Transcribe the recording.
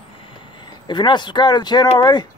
If you're not subscribed to the channel already,